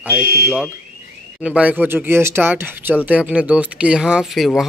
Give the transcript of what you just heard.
आगे की ब्लॉग। अपनी बाइक हो चुकी है स्टार्ट, चलते हैं अपने दोस्त के यहाँ, फिर वहाँ।